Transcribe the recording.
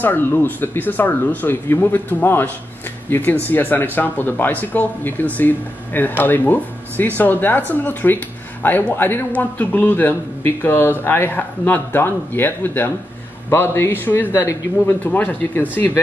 Are loose, the pieces are loose, so if you move it too much, you can see, as an example, the bicycle, you can see and how they move. See, so that's a little trick. I didn't want to glue them because I have not done yet with them, but the issue is that if you move them too much, as you can see,